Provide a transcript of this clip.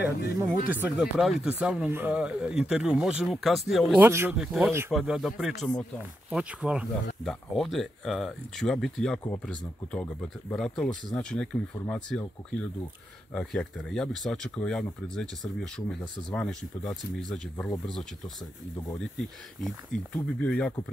Imam utisak da pravite sa mnom intervju. Možemo kasnije, ovi su ljudi hteli, pa da pričamo o tome. Hoću, hvala. Da, ovde ću ja biti jako oprezan oko toga. Baratalo se, znači, nekim informacijama oko 1000 hektara. Ja bih sačekao javno preduzeće Srbijašume da sa zvaničnim podacima izađe, vrlo brzo će to se i dogoditi. I tu bi bio jako